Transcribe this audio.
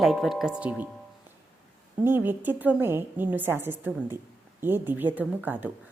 Light workers TV. నీ వ్యక్తిత్వమే నిన్ను శాసిస్తూ ఉంది, ఏ దివ్యత్వము కాదు.